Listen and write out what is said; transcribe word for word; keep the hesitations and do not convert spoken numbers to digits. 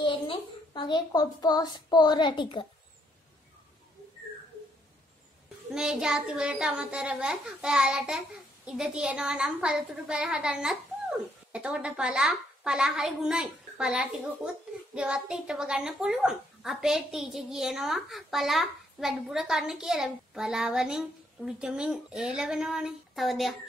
තියෙන්නේ මගේ කොම්පෝස්ට් පෝර ටික. මේ ජාති වලට අමතරව ඔයාලට ඉඩ තියෙනවා නම් පළතුරු පැල හදන්නත් පුළුවන්. එතකොට පලා පලා හරි ගුණයි. පලා ටිකකුත් ගෙවත්ත හිටව ගන්න පුළුවන්. අපේ ටීචර් කියනවා පලා වැඩිපුර කන්න කියලා. පලා වලින් විටමින් A ලැබෙනවානේ. තව දෙයක්.